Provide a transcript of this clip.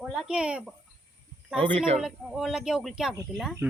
ಒಳಗೆ ಕ್ಲಾಸಿನ ಒಳಗೆ ಹೋಗ್ಲಿಕ್ಕೆ ಆಗುದಿಲ್ಲ.